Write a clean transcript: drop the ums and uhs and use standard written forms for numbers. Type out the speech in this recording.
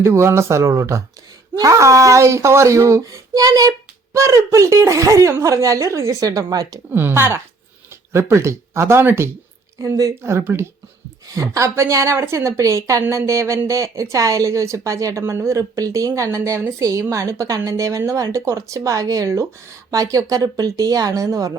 പോകാനുള്ള സ്ഥലമുള്ളൂ കേട്ടോ. Hi, how are you? ഞാൻ എപ്പ റിപ്പിൾ ടീയുടെ കാര്യം പറഞ്ഞാലും റിജിഷേട്ടൻ മാറ്റും. പറ. റിപ്പിൾ ടീ, അതാണ് ടീ. എന്ത്? Ripple tea. അപ്പൊ ഞാൻ അവിടെ ചെന്നപ്പോഴേ കണ്ണൻ ദേവന്റെ ചായയിൽ ചോദിച്ചപ്പോ ആ ചേട്ടൻ പറഞ്ഞു റിപ്പിൾ ടീയും കണ്ണൻ ദേവനും സെയിം ആണ്. ഇപ്പൊ കണ്ണൻ ദേവൻ എന്ന് പറഞ്ഞിട്ട് കുറച്ച് ഭാഗമേ ഉള്ളൂ, ബാക്കിയൊക്കെ റിപ്പിൾ ടീ ആണ് എന്ന് പറഞ്ഞു.